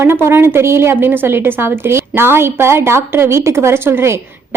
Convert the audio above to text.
பண்ண போறான்னு தெரியலையே அப்படின்னு சொல்லிட்டு சாவித்திரி, நான் இப்ப டாக்டரை வீட்டுக்கு வர சொல்றேன்.